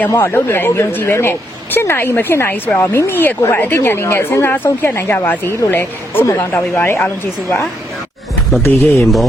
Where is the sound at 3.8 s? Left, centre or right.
Left.